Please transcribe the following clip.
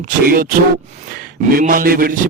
చేయొచ్చు. మిమ్మల్ని విడిచి.